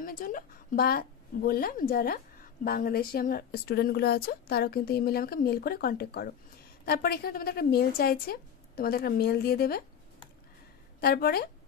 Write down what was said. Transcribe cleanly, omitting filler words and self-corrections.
জন্য, বা বললাম যারা বাংলাদেশি আমার স্টুডেন্টগুলো আছো তারাও কিন্তু ইমেলে আমাকে মেল করে কন্ট্যাক্ট করো। তারপর এখানে তোমাদের একটা মেল চাইছে, তোমাদের একটা মেল দিয়ে দেবে। তারপরে